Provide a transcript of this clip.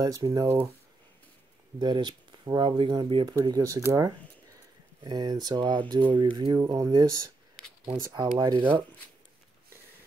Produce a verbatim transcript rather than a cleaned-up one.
Lets me know that it's probably gonna be a pretty good cigar. And so I'll do a review on this once I light it up.